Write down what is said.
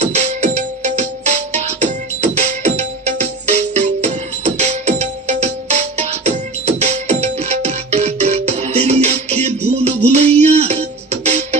तेरी आंखें भूल भुलैया।